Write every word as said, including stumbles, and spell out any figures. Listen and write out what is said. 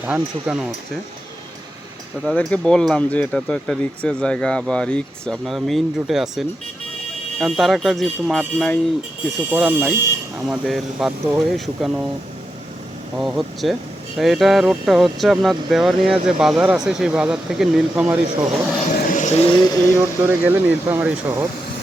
ধান শুকানো হচ্ছে। তো তাদেরকে বললাম যে এটা তো একটা রিস্কের জায়গা বা রিস্ক, আপনারা মেইন রোডে আছেন, কারণ তারা একটা যেহেতু মাঠ নাই, কিছু করার নাই, আমাদের বাধ্য হয়ে শুকানো হচ্ছে। তাই এটা রোডটা হচ্ছে আপনার দেওয়ানিয়া যে বাজার আছে সেই বাজার থেকে নীলফামারী শহর, এই এই রোড ধরে গেলে নীলফামারী শহর।